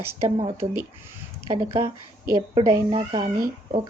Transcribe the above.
కష్టం అవుతుంది. కనుక ఎప్పుడైనా కానీ ఒక.